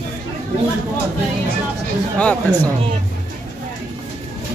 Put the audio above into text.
Ó, pessoal.